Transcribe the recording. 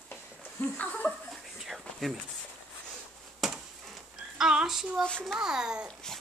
Be careful. Hit me. Aw, she woke him up.